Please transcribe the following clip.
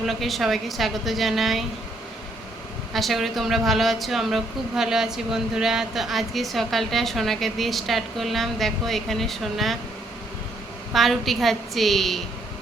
ব্লগে সবাইকে স্বাগত জানাই। আশা করি তোমরা ভালো আছো, আমরা খুব ভালো আছি বন্ধুরা। তো আজকে সকালটা সোনাকে দিয়ে স্টার্ট করলাম। দেখো এখানে সোনা পাউরুটি খাচ্ছে।